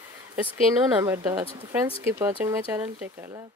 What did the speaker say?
স্ক্রিনেও number দেওয়া আছে। তো friends, keep watching my channel, take care, love.